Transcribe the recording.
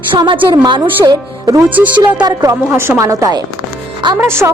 সমাজের মানুষের রুচিশীলতার ক্রমহ্রাসমানতায়। আমরা।